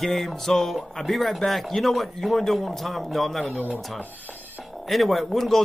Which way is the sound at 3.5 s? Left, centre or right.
Right.